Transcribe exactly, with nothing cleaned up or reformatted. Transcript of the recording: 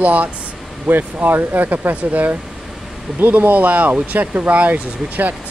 Lots with our air compressor there. We blew them all out. We checked the risers. We checked.